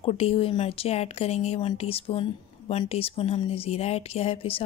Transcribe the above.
कुटी हुई मिर्चें ऐड करेंगे 1 टीस्पून। 1 टीस्पून हमने ज़ीरा ऐड किया है पिसा।